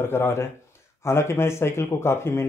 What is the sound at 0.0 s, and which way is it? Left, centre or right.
Speech, left.